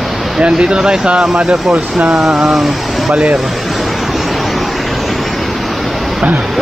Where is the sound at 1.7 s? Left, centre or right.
Right.